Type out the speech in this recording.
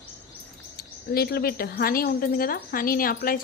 Little bit honey ఉంటుంది కదా, హనీని apply.